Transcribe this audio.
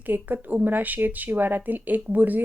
केकत उमरा शेत शिवारातील एक बुर्जी.